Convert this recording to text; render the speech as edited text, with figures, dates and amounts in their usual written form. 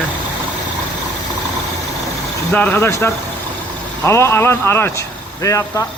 Şimdi arkadaşlar, hava alan araç veyahut da